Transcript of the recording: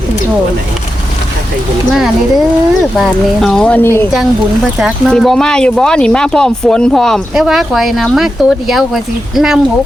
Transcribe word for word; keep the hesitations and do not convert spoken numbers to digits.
โถ มานี่เด้อบาทนี้ เอาอันนี้ เป็นจังบุญประจักษ์เนาะ สิบ่มาอยู่บ่นี่มาพร้อมฝนพร้อม แต่ว่าข่อยนะมากตัวเดียวข่อยสินำหก